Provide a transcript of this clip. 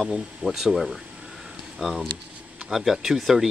Problem whatsoever. I've got 230